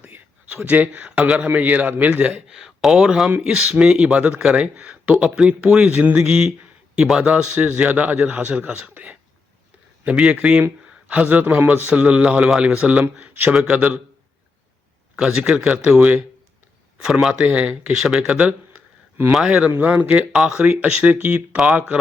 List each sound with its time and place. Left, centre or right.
0.0 s a sound: right
1.5 s a man's voice: right
2.5 s a man's voice: centre
15.1 s speech: centre
17.0 s speech: centre
17.3 s speech: right
19.8 s a man's voice: right